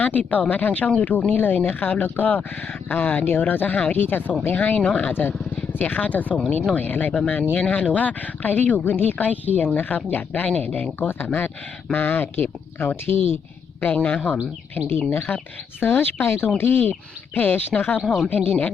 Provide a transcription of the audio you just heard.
ติดต่อมาทางช่อง YouTube นี่เลยนะครับ แล้วก็ เดี๋ยวเราจะหาวิธีจัดส่งไปให้เนาะอาจจะเสียค่าจัดส่งนิดหน่อยอะไรประมาณนี้นะคะหรือว่าใครที่อยู่พื้นที่ใกล้เคียงนะครับ อยากได้แหนแดงก็สามารถมาเก็บเอาที่แปลงนาหอมแผ่นดินนะครับ search ไปตรงที่เพจนะครับหอมแผ่นดิน